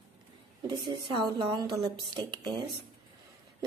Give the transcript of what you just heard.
This is how long the lipstick is.